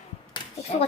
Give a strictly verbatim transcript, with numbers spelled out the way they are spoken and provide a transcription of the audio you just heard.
엑소가.